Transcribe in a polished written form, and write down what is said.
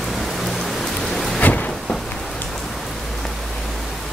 (no speech)